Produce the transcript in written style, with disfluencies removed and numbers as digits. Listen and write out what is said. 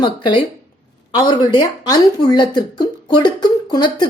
மக்களை அவர்களுடைய அன்புள்ளத்திற்கும் கொடுக்கும் குணத்திற்கும்.